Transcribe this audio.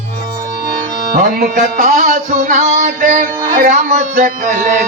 हम कथा सुनाते राम सकल।